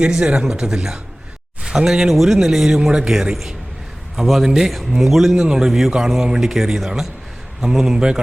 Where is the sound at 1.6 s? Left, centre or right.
Centre.